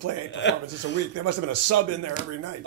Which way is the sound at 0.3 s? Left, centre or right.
Left.